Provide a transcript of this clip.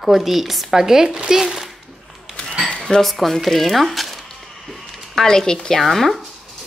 Di spaghetti, lo scontrino, Ale che chiama.